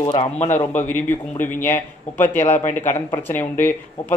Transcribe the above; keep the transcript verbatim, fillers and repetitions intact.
ஒரு அம்மனை ரொம்ப விரும்பி கும்பிடுவீங்க. முப்பத்தி ஏழாவது பாயிண்ட் கடன் பிரச்சனை உண்டு. முப்பது.